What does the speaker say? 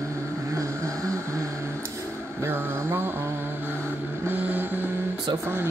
Your mom. So funny.